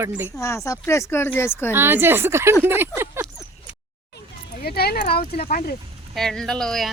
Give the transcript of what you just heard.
Subscribe కూడా చేసుకోండి. చేసుకోండి. ఎటైనా రావచ్చులే పండ్రి. ఎండలు.